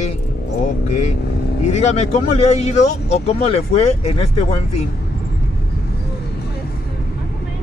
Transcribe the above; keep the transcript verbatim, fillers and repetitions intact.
Ok. Y dígame, ¿cómo le ha ido o cómo le fue en este Buen Fin? Pues más o menos.